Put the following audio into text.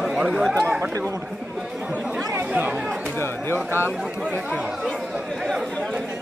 ಒಳಗೆ ಹೋಯ್ತಲ್ಲ ಬಟ್ಟೆಗೆ ಹೋಗ್ಬಿಟ್ಟು. ಇದು ದೇವ್ರ ಕಾಲು.